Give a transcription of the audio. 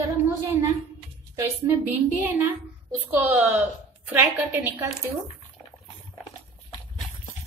गर्म हो जाए ना तो इसमें भिंडी है ना उसको फ्राई करके निकालती हूँ।